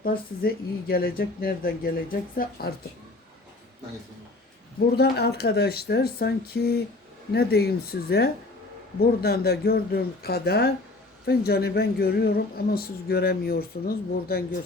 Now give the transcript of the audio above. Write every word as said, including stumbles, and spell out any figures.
Size iyi gelecek, nereden gelecekse artık. Buradan arkadaşlar sanki ne diyeyim size? Buradan da gördüğüm kadar fincanı ben görüyorum ama siz göremiyorsunuz. Buradan.